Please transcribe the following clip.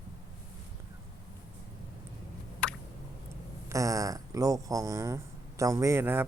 โลกของจอมเวทนะครับ